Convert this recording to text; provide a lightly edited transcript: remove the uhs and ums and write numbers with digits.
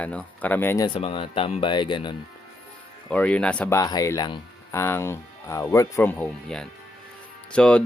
No? Karamihan yan sa mga tambay, ganun. Or yung nasa bahay lang ang work from home, yan. So,